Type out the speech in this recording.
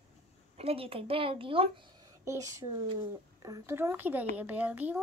Negyedik egy Belgium, és nem tudom ki, de Belgium.